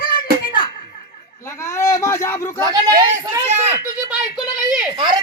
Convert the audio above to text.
आणलं तिथं? लगाय माझ्या आबरू का. लगा नाही, सरळ सरळ तुझी बायको लगाई. अरे.